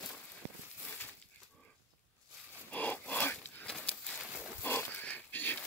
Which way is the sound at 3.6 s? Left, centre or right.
Centre.